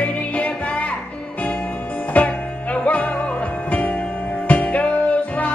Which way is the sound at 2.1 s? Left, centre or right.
Left.